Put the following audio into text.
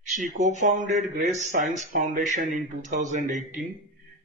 She co-founded Grace Science Foundation in 2018.